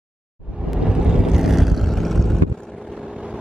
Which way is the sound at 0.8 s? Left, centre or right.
Right.